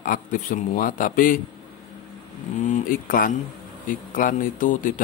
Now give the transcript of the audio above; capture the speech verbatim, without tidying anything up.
aktif semua, tapi hmm, iklan iklan itu tidak.